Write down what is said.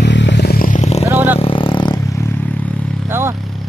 Ano nak? Tawa.